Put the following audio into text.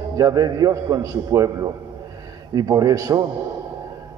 Yahvé Dios con su pueblo. Y por eso